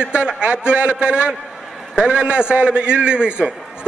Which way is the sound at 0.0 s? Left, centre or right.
Right.